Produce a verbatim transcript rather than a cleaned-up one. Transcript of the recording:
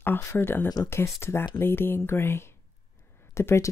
Offered a little kiss to that lady in grey. The bridge.